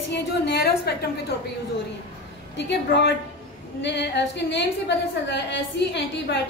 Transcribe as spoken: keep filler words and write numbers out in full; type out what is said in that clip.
हैं जो narrow spectrum के तौर पे यूज हो रही हैं, ठीक है। ब्रॉड ने, उसके नेम से पता चल रहा है, ऐसी एंटीबायोटिक।